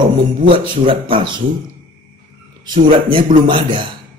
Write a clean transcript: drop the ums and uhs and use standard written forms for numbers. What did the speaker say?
Membuat surat palsu, suratnya belum ada.